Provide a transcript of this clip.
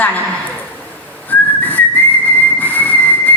ആണ്.